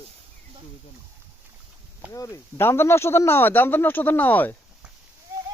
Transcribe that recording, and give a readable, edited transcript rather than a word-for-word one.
ধান নষ্ট না হয়, ধান নষ্ট না হয়।